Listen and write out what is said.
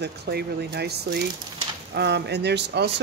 the clay really nicely. And there's also